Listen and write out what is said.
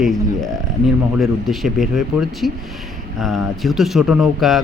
এই নীরমহলের উদ্দেশ্যে বের হয়ে পড়েছি। যেহেতু ছোট নৌকা,